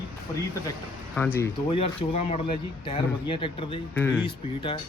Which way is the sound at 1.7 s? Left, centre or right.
Centre.